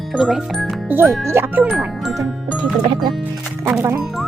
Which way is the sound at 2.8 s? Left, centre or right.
Right.